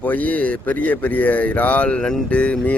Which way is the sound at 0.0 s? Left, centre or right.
Left.